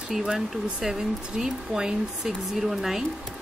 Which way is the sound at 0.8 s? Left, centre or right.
Centre.